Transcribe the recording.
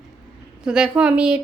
তো দেখো আমি।